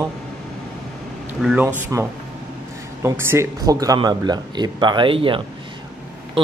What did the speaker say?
Le lancement. Donc c'est programmable. Et pareil,